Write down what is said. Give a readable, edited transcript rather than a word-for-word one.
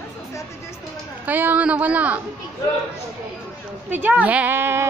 Kaya nga nawala. Yes!